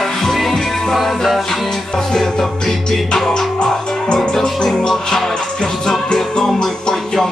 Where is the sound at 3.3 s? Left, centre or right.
Centre.